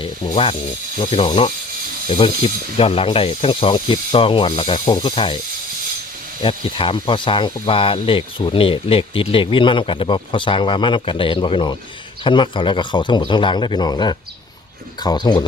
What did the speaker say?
หมู่บ้านนี่เนาะพี่น้องเนาะ ไปเบิ่งคลิปย้อนหลังได้ทั้งสองคลิปต่องวดแล้วก็โค้งสุดท้าย แอดสิถามพ่อสร้างว่าเลขสูตรนี่เลขติดเลขวิ่นมานำกันได้บ่พ่อสร้างว่ามานำกันได้เห็นบ่พี่น้องคันมักเข้าแล้วก็เข้าทั้งหมดทั้งล่างได้อพี่น้องนะ เข้าทั้งหมด